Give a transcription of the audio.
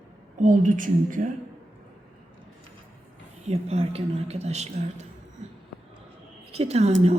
Oldu çünkü. Yaparken arkadaşlar. İki tane.